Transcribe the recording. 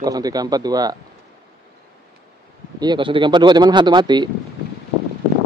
0342. Iya, 0342, cuman satu mati.